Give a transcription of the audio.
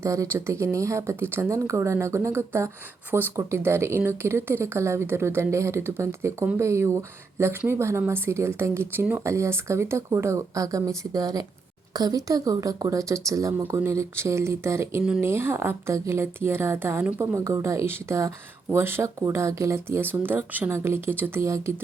ಜೊತೆಗೆ ನೇಹಾ ಪತಿ ಚಂದನ್ ಗೌಡ ನಗುನಗುತ್ತಾ ಪೋಸ್ ಕೊಟ್ಟಿದ್ದಾರೆ. ಇನ್ನು ಕಿರುತೆರೆ ಕಲಾವಿದರ ದಂಡೇ ಹರಿದು ಬಂದಿದೆ. ಕೊಂಬೆಯು ಲಕ್ಷ್ಮೀ ಬಾರಮ್ಮ ಸೀರಿಯಲ್ ತಂಗಿ ಚಿನ್ನು ಅಲಿಯಾಸ್ ಕವಿತಾ ಕೂಡ ಆಗಮಿಸಿದ್ದಾರೆ. ಕವಿತಾ ಗೌಡ ಕೂಡ ಚೊಚ್ಚಲ ಮಗು ನಿರೀಕ್ಷೆಯಲ್ಲಿದ್ದಾರೆ. ಇನ್ನು ನೇಹಾ ಆಪ್ತ ಗೆಳತಿಯರಾದ ಅನುಪಮಾ ಗೌಡ, ಇಶಿತಾ, ವರ್ಷ ಕೂಡ ಗೆಳತಿಯ ಸುಂದರ ಕ್ಷಣಗಳಿಗೆ ಜೊತೆಯಾಗಿದ್ರು.